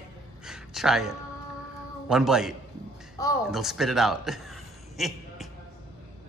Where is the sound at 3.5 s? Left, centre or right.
Centre.